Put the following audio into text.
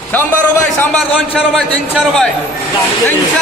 100 रुपये, 100, 200 रुपये, 300 रुपये, 300.